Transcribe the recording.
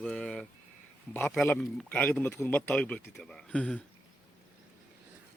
ಬಾಪ್ ಎಲ್ಲ ಕಾಗದ ಮತ್ಕೊಂಡು ಮತ್ತೆ ತಳಗೆ ಬೀಳ್ತೈತಿ ಅದ. ಹ್ಞೂ ಹ್ಞೂ.